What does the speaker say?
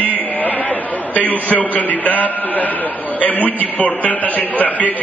Tem o seu candidato, é muito importante a gente saber que